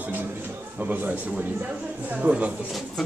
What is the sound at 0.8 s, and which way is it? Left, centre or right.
Speech, right.